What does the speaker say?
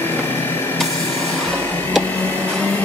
(no speech)